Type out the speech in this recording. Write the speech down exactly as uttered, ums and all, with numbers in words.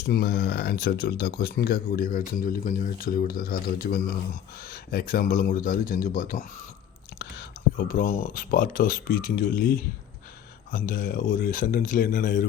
Answer சொல்லித்தா question கேட்கக்கூடிய வேர்ட்ஸ்னு சொல்லி கொஞ்சம் வேர்ட்ஸ் சொல்லி கொடுத்தாரு. அதை வச்சு கொஞ்சம் எக்ஸாம்பிளும் கொடுத்தாரு, செஞ்சு பார்த்தோம். அதுக்கப்புறம் பார்ட்ஸ் ஆஃப் ஸ்பீச்சுன்னு சொல்லி அந்த ஒரு சென்டென்ஸில் என்னென்ன இருக்கும்.